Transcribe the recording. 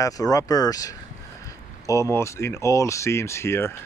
Have rubbers almost in all seams here.